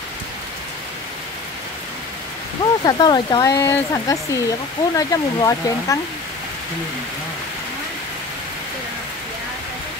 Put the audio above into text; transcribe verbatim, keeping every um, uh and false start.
Ô, sao tao lại cho thằng cái gì có cú nó cho một vỏ chuyện cắn.